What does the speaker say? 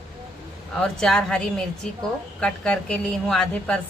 और 4 हरी मिर्ची को कट करके ली हूँ आधे पर।